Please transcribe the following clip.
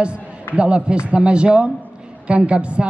De la Festa Major, que encapçala.